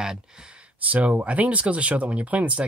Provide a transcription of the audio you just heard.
So I think it just goes to show that when you're playing this deck,